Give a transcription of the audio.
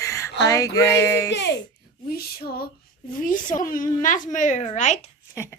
Hi guys. Day. We saw mass murder, right?